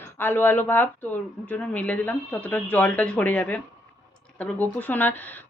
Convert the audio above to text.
আলো আলো ভাব, তো ওর জন্য মেলে দিলাম যতটা জলটা ঝরে যাবে। তারপর গোপু সোনার।